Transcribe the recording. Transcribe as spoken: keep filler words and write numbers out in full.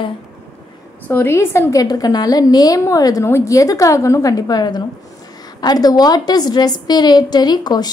So reason கேட்டிருக்கனால நேமும் எழுதணும், எதுக்காகனும் கண்டிப்பாக எழுதணும். அடுத்து what is respiratory quotient?